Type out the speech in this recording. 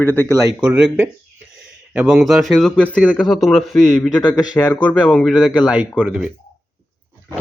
ভিডিওটাকে লাইক করে রাখবে এবং যারা ফেসবুক পেজ থেকে দেখেছো তোমরা ভিডিওটাকে শেয়ার করবে এবং ভিডিওটাকে লাইক করে দেবে।